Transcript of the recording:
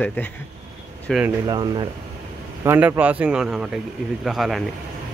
అయితే చూడండి ఇలా ఉన్నారు. వండర్ ప్రాసెసింగ్లో అనమాట ఈ విగ్రహాలన్నీ.